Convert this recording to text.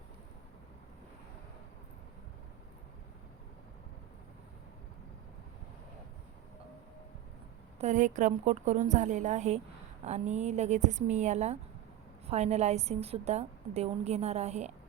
तर हे क्रमकोट करून झालेलं आहे आणि लगेचच मी याला फायनल आयसिंगसुद्धा देऊन घेणार आहे.